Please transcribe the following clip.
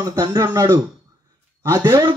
తండ్రి ఉన్నాడు. ఆ దేవుడు.